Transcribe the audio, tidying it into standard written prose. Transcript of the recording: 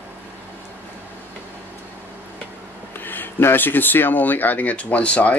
Now, as you can see, I'm only adding it to one side.